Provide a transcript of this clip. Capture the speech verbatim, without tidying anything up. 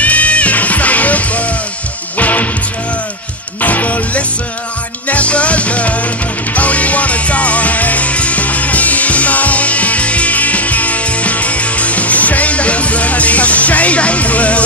I will burn, the world will turn. Never listen, I never learn. Only wanna die a happy man. Shameless, honey, shameless.